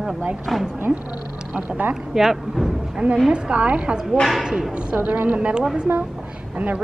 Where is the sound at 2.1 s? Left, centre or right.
Centre.